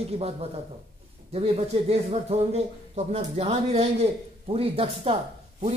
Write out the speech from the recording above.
की बात बताता हूँ। जब ये बच्चे देशभक्त होंगे तो अपना जहाँ भी रहेंगे पूरी दक्षता, पूरी।